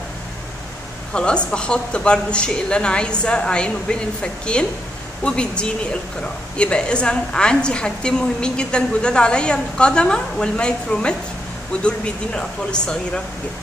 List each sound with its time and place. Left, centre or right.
1.1 s a woman's voice: centre